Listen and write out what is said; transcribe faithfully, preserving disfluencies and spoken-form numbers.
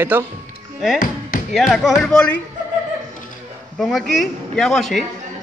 ¿Esto? ¿Eh? Y ahora cojo el boli, pongo aquí y hago así.